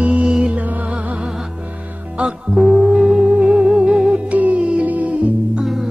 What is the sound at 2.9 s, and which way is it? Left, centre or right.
Music, right.